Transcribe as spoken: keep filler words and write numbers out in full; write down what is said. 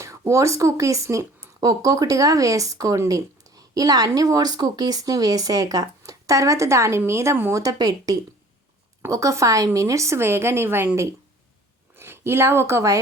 Oats కుకీస్ని ఒక్కొక్కటిగా వేసుకోండి. ఇలా అన్ని ఓట్స్ కుకీస్ని వేసాక తర్వాత దాని మీద మూత పెట్టి ఒక ఫైవ్ మినిట్స్ వేగనివ్వండి. ఇలా ఒక వైపు.